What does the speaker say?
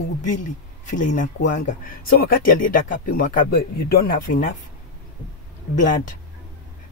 Ubili vile inakuanga. So wakati alienda akapimwa, akaambiwa, "You don't have enough blood."